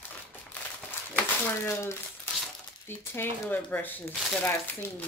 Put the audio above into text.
It's one of those detangler brushes that I've seen.